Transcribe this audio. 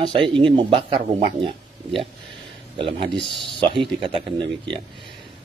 Saya ingin membakar rumahnya, ya. Dalam hadis sahih dikatakan demikian.